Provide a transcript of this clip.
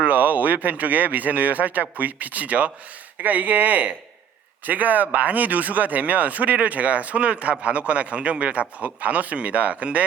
오일팬 쪽에 미세누유 살짝 비치죠. 그러니까 이게 제가 많이 누수가 되면 수리를 제가 손을 다 봐놓거나 경정비를 다 봐놓습니다. 근데